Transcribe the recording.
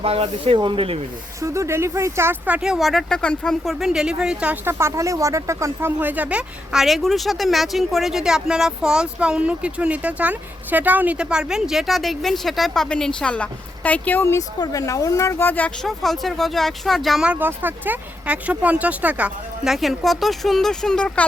বাংলাদেশে home delivery. শুধু delivery charge পাঠিয়ে অর্ডারটা কনফার্ম করবেন। ডেলিভারি চার্জটা পাঠালে অর্ডারটা কনফার্ম হয়ে যাবে। আর এগুলোর সাথে ম্যাচিং করে যদি আপনারা ফলস বা অন্য কিছু নিতে চান, সেটাও নিতে পারবেন। যেটা দেখবেন সেটাই পাবেন ইনশাল্লাহ, তাই কেউ মিস করবেন না। ওড়নার গজ 100, ফলসের গজও 100, আর জামার গজ থাকছে 150 টাকা। দেখেন কত সুন্দর সুন্দর।